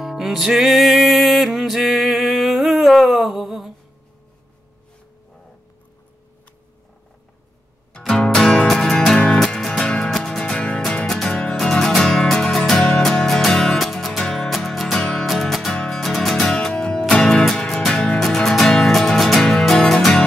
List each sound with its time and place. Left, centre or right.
0.0 s music: centre
8.2 s music: centre
11.5 s music: centre